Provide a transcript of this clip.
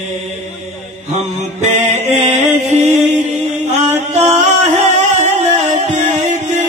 हम पे ऐसी आता है नबी।